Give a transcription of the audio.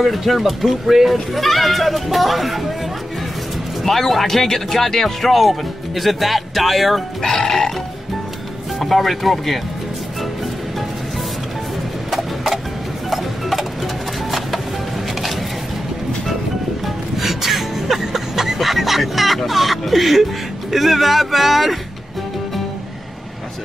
Going to turn my poop red. Michael, I can't get the goddamn straw open. Is it that dire? I'm about ready to throw up again. Is it that bad?